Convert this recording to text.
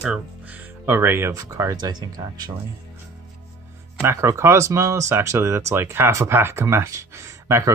array of cards, I think, actually. Macrocosmos, actually, that's like half a pack of Macro